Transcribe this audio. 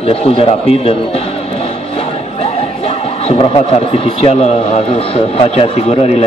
Destul de rapid în suprafața artificială, a ajuns să face asigurările.